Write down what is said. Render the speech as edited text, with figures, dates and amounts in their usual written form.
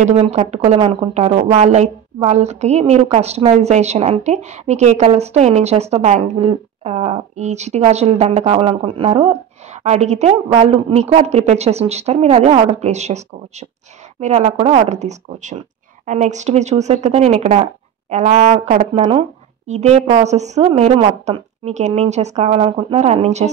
మేము కట్టుకోలేము అనుకుంటారో వాళ్ళకి మీరు కస్టమైజేషన్ అంటే మీకు ఏ కలర్స్తో ఎన్ని ఇంచెస్తో బ్యాంగిల్ ఈ చిట్టి గాజుల దండ కావాలనుకుంటున్నారో అడిగితే వాళ్ళు మీకు అది ప్రిపేర్ చేసి ఉంచుతారు. మీరు అదే ఆర్డర్ ప్లేస్ చేసుకోవచ్చు. మీరు అలా కూడా ఆర్డర్ తీసుకోవచ్చు. అండ్ నెక్స్ట్ మీరు చూసారు కదా నేను ఇక్కడ ఎలా కడుతున్నానో, ఇదే ప్రాసెస్ మీరు మొత్తం మీకు ఎన్ని ఇంచెస్ కావాలనుకుంటున్నారో అన్ని ఇంచెస్.